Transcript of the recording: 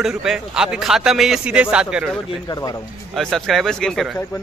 रुपए आपके खाता में, ये सीधे 7 करोड़ रुपए गेन करवा रहा हूँ। सब्सक्राइबर्स गेन करवा।